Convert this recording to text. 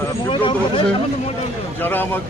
বিব্রত হচ্ছে, যারা আমাকে।